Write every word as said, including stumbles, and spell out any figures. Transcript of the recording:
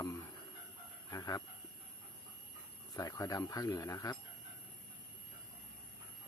ำนะครับ สายควายดำภาคเหนือนะครับ